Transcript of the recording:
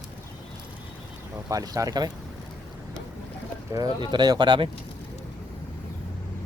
So, paalis na rin kami. Ito na yung kanamin.